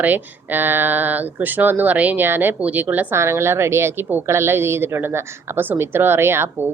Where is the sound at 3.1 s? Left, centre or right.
Right.